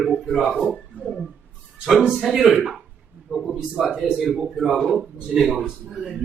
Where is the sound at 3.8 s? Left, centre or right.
Centre.